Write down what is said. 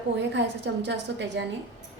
पोहे खायचा चमचा असतो त्याच्याने.